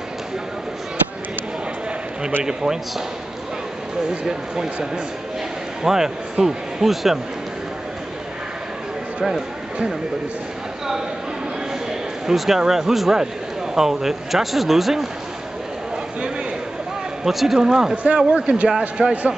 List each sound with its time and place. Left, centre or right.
2.4 s speech: centre
5.9 s speech: centre
12.3 s speech: centre
17.2 s a man's voice: centre
17.9 s speech: right